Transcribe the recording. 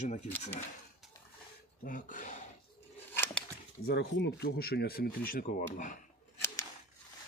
На кільце. Так. За рахунок того, що у нього симетричне ковадло.